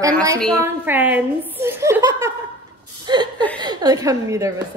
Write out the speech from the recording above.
And lifelong friends. I like how neither of us